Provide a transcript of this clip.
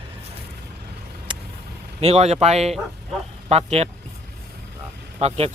นี่ก็จะไป ปากเกร็ด ปากเกร็ด